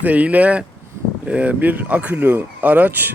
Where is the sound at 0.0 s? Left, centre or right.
Right.